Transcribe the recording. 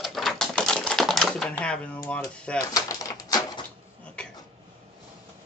Must have been having a lot of theft. Okay.